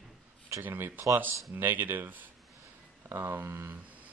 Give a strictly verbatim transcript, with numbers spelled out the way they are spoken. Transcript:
which are gonna be plus, negative, um,